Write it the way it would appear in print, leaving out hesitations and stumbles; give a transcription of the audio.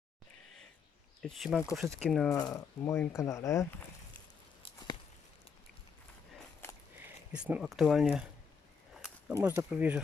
Siemanko wszystkim na moim kanale. Jestem aktualnie, no można powiedzieć, że